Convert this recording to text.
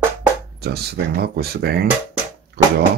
자, 스댕 맞고 스댕. 그죠?